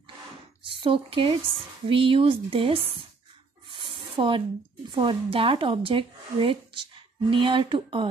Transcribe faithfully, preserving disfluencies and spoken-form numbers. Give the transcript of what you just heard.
So kids, we use this for, for that object which near to Earth.